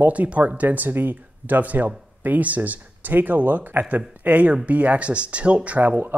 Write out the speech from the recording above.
Multipart density dovetail bases, take a look at the A or B axis tilt travel